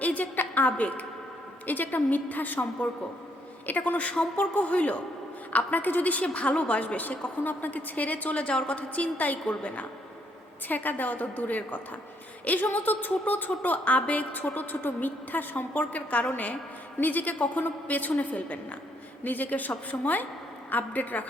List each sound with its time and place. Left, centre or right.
0.0 s a sound: left
1.6 s speech: left
3.7 s speech: left
4.0 s speech: left
4.4 s a woman's voice: left
5.5 s speech: left
6.2 s a woman's voice: left
9.1 s a woman's voice: left
19.2 s speech: left